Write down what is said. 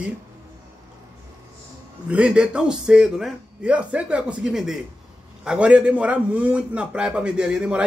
Vender tão cedo, né? E eu sei que eu ia conseguir vender. Agora ia demorar muito na praia para vender ali, ia demorar.